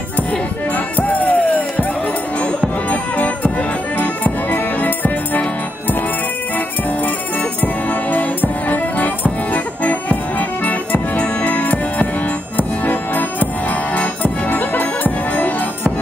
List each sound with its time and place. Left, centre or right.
0.7 s music: left
2.9 s music: left
7.6 s music: left